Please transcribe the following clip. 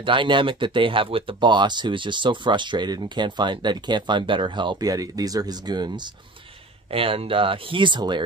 Dynamic that they have with the boss, who is just so frustrated and can't find better help. Yet these are his goons. And he's hilarious.